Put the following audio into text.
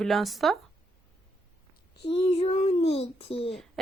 Ambulansta? 112.